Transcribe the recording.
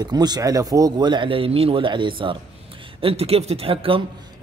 مش على فوق ولا على يمين ولا على يسار. انت كيف تتحكم؟